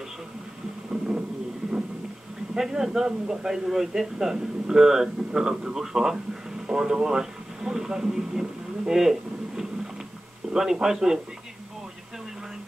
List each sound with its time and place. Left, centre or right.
2.5 s a man's voice: centre
10.5 s a man's voice: centre